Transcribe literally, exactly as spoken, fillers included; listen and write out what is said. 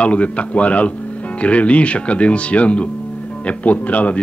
De taquaral que relincha cadenciando, é potrada de